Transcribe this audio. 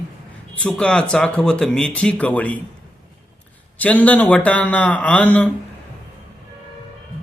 चुका चाखवत मेथी कवळी. चंदन वटाणा आन.